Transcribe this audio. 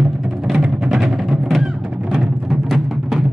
(no speech)